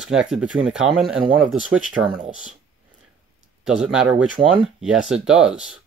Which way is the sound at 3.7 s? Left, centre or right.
Centre.